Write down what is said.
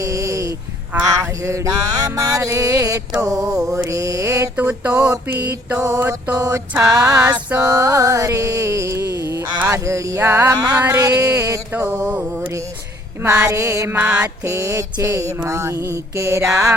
આહડા મારે તો રે, તું તો પીતો તો છાસ રે, આહડિયા મારે તો રે. મારે માથે છે મહી કેરા.